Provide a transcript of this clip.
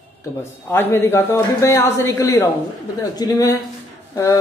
तो बस आज मैं दिखाता हूँ। अभी मैं यहाँ से निकल ही रहा हूँ, मतलब एक्चुअली मैं।